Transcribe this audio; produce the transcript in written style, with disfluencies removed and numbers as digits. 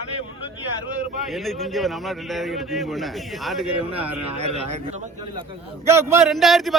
என்ன திங்க நம்மளா 2000 திம்போன்னு ஆட்டுக்கறி 1000 1000. குமார் 2000.